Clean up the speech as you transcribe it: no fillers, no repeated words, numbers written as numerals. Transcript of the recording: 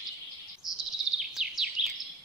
(no speech)